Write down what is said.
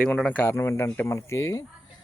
ఉండడం కారణం ఏంటంటే మనకి.